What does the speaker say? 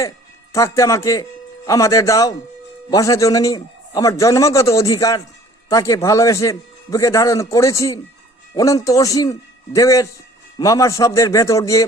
থাকতে আমাকে আমাদের দাও। ভাষা জননী আমার জন্মগত অধিকার, তাকে ভালোবেসে বুকে ধারণ করেছি অনন্ত অসীম ঢেউয়ের মামার শব্দের ভেতর দিয়ে।